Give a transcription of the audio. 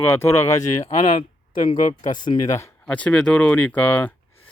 돌아가지 않았던 것 같습니다. 아침에 돌아오니까.